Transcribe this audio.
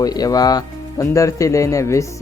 એવા 15થી લઈને 20.